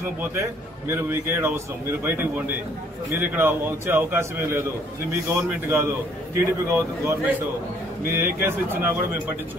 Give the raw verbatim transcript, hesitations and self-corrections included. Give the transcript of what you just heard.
పోతే మీరు మీకేడు అవసరం, మీరు బయటికి పోండి, మీరు ఇక్కడ వచ్చే అవకాశమే లేదు, ఇది మీ గవర్నమెంట్ కాదు, టీడీపీ గవర్నమెంట్, మీరు ఏ కేసు ఇచ్చినా కూడా మేము పట్టించుకో.